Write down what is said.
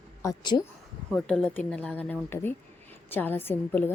అచ్చు హోటల్లో తిన్నలాగానే ఉంటుంది. చాలా సింపుల్గా.